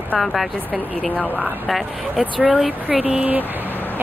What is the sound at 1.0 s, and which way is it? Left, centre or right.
Speech, left.